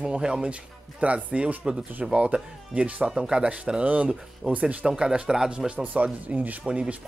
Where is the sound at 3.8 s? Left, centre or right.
Right.